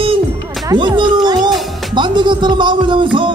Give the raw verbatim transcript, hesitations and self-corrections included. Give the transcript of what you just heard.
원년으로 만들겠다는 마음을 담아서.